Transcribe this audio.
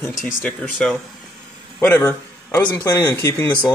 T sticker, so whatever. I wasn't planning on keeping this long.